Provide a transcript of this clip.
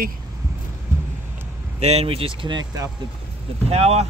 Then we just connect up the power.